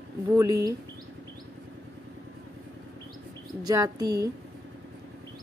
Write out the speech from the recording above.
बोली, जाति।